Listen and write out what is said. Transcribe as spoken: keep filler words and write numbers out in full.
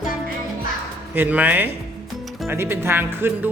เห็นไหม อันนี้เป็นทางขึ้นด้วย